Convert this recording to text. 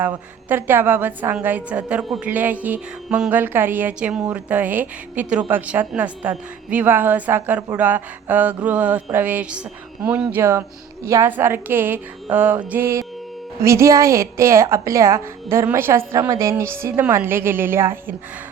तर त्याबाबत सांगायचं तर कुठल्याही मंगल कार्याचे मुहूर्त हे पितृपक्षात नसतात. विवाह, साखरपुडा, गृहप्रवेश, मुंज यासारखे जे विधी आहेत ते आपल्या धर्मशास्त्रामध्ये निश्चित मानले गेलेले आहेत.